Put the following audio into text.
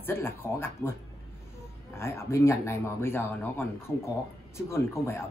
Rất là khó gặp luôn. Đấy, ở bên Nhật này mà bây giờ nó còn không có, chứ còn không phải ở.